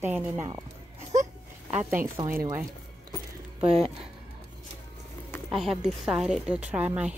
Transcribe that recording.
Standing out. I think so anyway. But I have decided to try my